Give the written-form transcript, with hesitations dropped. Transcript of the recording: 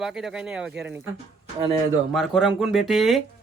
બાકી તો કઈ નહીં, હવે ઘેરે નીકળ. અને જો મારા ખોરામ કોણ બેઠી?